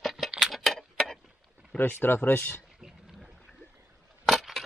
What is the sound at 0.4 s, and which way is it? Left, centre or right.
Tick-tock, centre.